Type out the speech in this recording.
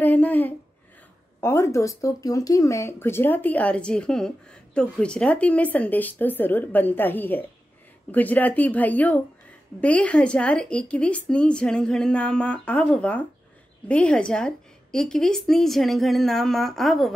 रहना है। और दोस्तों, क्योंकि मैं गुजराती आरजे हूँ तो गुजराती में संदेश तो ज़रूर बनता ही है। ગુજરાતી ભાઈઓ, 2021ની જનગણનામાં આવવા, 2021ની જનગણનામાં આવવા.